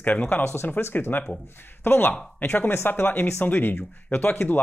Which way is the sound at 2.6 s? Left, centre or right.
Left.